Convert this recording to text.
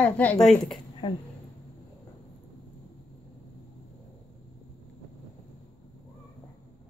طيدك. حلو.